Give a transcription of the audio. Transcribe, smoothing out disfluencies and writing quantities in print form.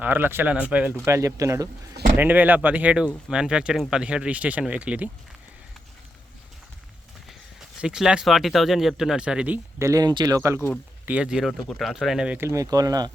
6,40,000 రూపాయలు చెప్తున్నాడు. 2017 manufacturing, 17 registration vehicle ఇది. 6,40,000 చెప్తున్నాడు సార్. ఇది ఢిల్లీ నుంచి లోకల్కు TS 02కు ట్రాన్స్ఫర్ అయిన వెహికల్. మీకు కావాలన్నా.